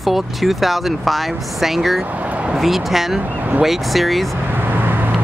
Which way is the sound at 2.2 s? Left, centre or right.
Right.